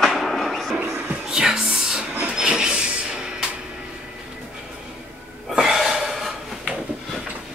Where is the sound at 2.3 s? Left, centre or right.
Centre.